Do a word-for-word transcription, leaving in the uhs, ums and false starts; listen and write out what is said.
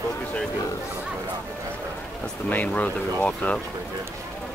That's the main road that we walked up.